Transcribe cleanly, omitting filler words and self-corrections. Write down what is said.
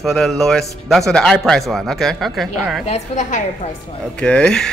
For the lowest, that's for the high price one. Okay, all right. That's for the higher price one. Okay.